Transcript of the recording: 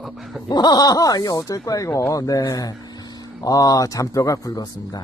이거 어쩔 거야, 이거. 네. 아, 잔뼈가 굵었습니다.